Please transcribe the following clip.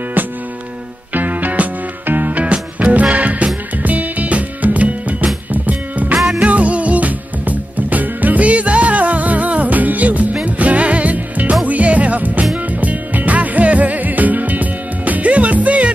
I know the reason you've been crying. Oh yeah, I heard he was seeing.